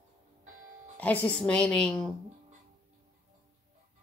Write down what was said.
Has his mening.